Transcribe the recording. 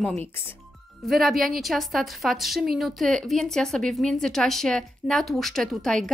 Thermomix. Wyrabianie ciasta trwa 3 minuty, więc ja sobie w międzyczasie natłuszczę tutaj